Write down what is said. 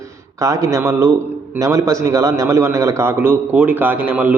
కాకి నెమళ్ళు, నెమలి పసిని గల నెమలి వన్నె గల కాకులు, కోడి కాకి నెమళ్ళు.